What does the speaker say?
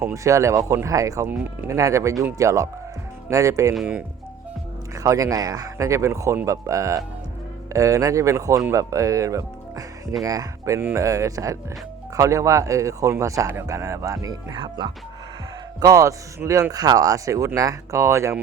ผมเชื่อเลยว่าคนไทยเขาไม่น่าจะไปยุ่งเกี่ยวหรอก น่าจะเป็น เขายังไงอะน่าจะเป็นคนแบบ น่าจะเป็นคนแบบแบบ ยังไงเป็นสายเขาเรียกว่าคนภาษาเดียวกันอะไรประมาณนี้นะครับเนาะ ก็เรื่องข่าวอาเซอุสนะ ก็ยัง